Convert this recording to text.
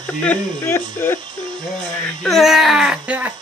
Do.